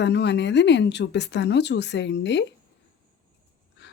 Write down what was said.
అనేది నేను చూపిస్తాను, చూసేయండి.